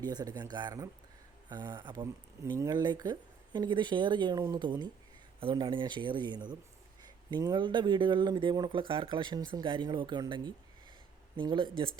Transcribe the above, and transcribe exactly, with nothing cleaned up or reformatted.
Videos എടുക്കാൻ കാരണം. അപ്പം നിങ്ങളിലേക്ക് എനിക്കിത് ഷെയർ ചെയ്യണമെന്ന് തോന്നി, അതുകൊണ്ടാണ് ഞാൻ ഷെയർ ചെയ്യുന്നത്. നിങ്ങളുടെ വീടുകളിലും ഇതേ കണക്കുള്ള കാർ കളക്ഷൻസും കാര്യങ്ങളും ഒക്കെ ഉണ്ടെങ്കിൽ നിങ്ങൾ ജസ്റ്റ്.